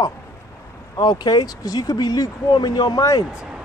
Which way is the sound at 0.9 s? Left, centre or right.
Left.